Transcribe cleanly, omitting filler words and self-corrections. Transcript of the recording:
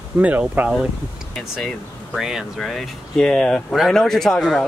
Middle, probably. Can't say brands, right? Yeah, whatever I know what you're talking about.